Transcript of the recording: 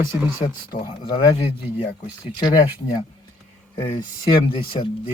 80-100, залежить від якості. Черешня 70.